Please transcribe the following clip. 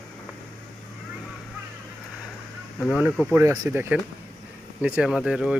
আমি অনেক উপরে আছি, দেখেন নিচে আমাদের ওই।